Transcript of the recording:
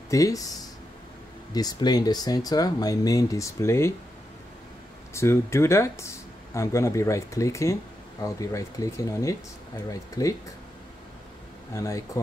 This display in the center, my main display. To do that, I'm gonna be right clicking. I'll be right clicking on it. I right click and I come.